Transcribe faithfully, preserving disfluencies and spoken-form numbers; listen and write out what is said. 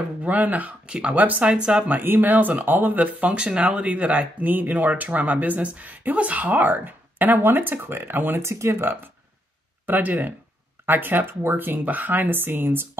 Run, keep my websites up, my emails, and all of the functionality that I need in order to run my business. It was hard. And I wanted to quit. I wanted to give up, but I didn't. I kept working behind the scenes.